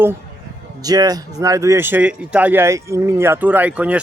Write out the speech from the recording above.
Gdzie znajduje się Italia in miniatura i koniecznie.